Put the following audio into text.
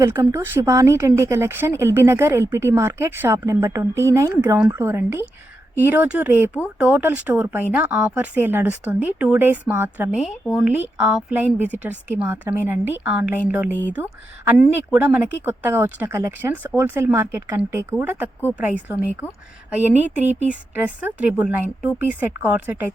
Welcome to Shivani Trendy Collection, LB Nagar LPT market, shop number 29, ground floor అండి. ఈరోజు రేపు total store పైన offer sale నడుస్తుంది. 2 days మాత్రమే, ఓన్లీ ఆఫ్లైన్ విజిటర్స్కి మాత్రమేనండి, ఆన్లైన్లో లేదు. అన్నీ కూడా మనకి కొత్తగా వచ్చిన collections, wholesale market కంటే కూడా తక్కువ ప్రైస్లో మీకు any three piece dress 999, two piece set, co-ord set అయితే.